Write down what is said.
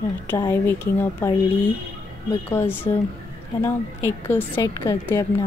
Try waking up early because है ना, एक सेट करते हैं अपना।